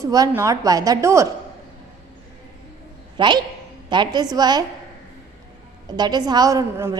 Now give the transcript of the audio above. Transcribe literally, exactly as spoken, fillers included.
Were not by the door, right? That is why, that is how.